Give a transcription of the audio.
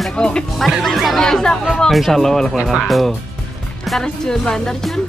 Waalaikumsalam. Insyaallah wabarakatuh. Karena Jun bandar Jun.